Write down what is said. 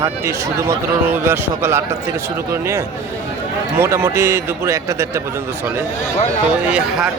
হাটটি শুধুমাত্র রবিবার সকাল 8টা থেকে শুরু করে নিয়ে মোটামুটি দুপুর 1টা 1:30 পর্যন্ত চলে। তো এই হাট।